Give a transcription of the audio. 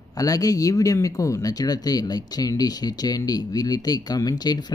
అలాగే ఈ వీడియో మీకు నచ్చినట్లయితే లైక్ చేయండి, షేర్ చేయండి, వీలైతే కామెంట్ చేయండి.